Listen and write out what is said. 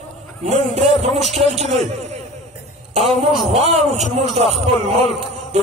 نن ډېر په مشکل کې دی او موږ غواړو چې موږ د خپل ملک.